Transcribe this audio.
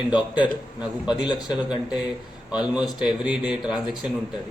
నేను డాక్టర్, నాకు 10 లక్షల కంటే almost every day transaction ఉంటుంది.